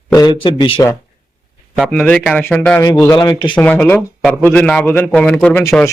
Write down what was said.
তো এই হচ্ছে বিষয়। আপনাদের এই কানেকশনটা আমি বোঝালাম, একটু সময় হলো। তারপর যদি না বোঝেন কমেন্ট করবেন সরাসরি।